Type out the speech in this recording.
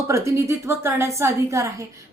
प्रतिनिधित्व करण्याचा अधिकार आहे.